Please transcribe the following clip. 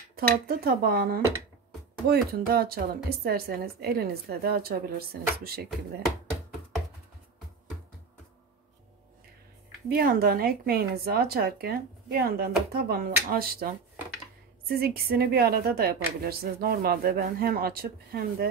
Tatlı tabağının boyutunu da açalım. İsterseniz elinizle de açabilirsiniz bu şekilde. Bir yandan ekmeğinizi açarken bir yandan da tavamı açtım. Siz ikisini bir arada da yapabilirsiniz. Normalde ben hem açıp hem de